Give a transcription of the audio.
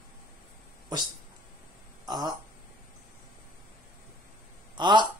押し、あ、あ。